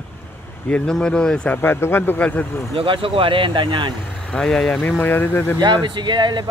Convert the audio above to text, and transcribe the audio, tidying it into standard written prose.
Y el número de zapatos. ¿Cuánto calzas tú? Yo calzo 40, ñaño. Ay, ay, ay, mismo ya ahorita te Ya, pues si quieres ahí le